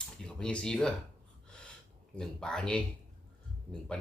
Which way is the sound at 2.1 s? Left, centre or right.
Centre.